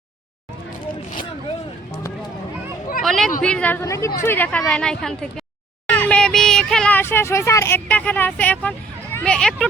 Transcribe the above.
অনেক ভিড়, যার জন্য কিচ্ছুই দেখা যায় না এখান থেকে। মেবি খেলা শেষ হয়েছে, আর একটা খেলা আছে এখন। একটু।